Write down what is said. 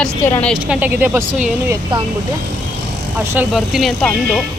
ವಿಚಾರಿಸ್ತೀರಣ್ಣ ಎಷ್ಟು ಗಂಟೆಗಿದೆ ಬಸ್ಸು, ಏನು ಎತ್ತ ಅಂದ್ಬಿಟ್ಟು. ಅಷ್ಟ್ರಲ್ಲಿ ಬರ್ತೀನಿ ಅಂತ ಅಂದು.